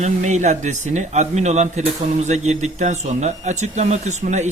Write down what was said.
Mail adresini admin olan telefonumuza girdikten sonra açıklama kısmına.